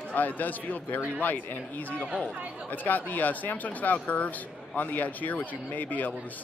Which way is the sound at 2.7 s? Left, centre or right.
Left.